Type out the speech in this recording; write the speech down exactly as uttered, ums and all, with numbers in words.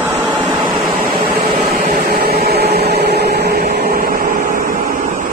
(no speech)